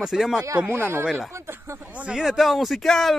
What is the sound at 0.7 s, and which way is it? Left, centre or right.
Speech, right.